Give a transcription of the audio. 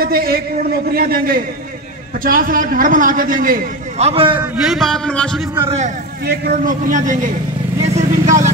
थे 1 करोड़ नौकरियां देंगे, 50 लाख घर बना के देंगे। अब यही बात नवाज शरीफ कर रहा है कि 1 करोड़ नौकरियां देंगे। ये सिर्फ इनका।